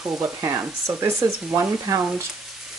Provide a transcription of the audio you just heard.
Cool the pan. So this is 1 pound.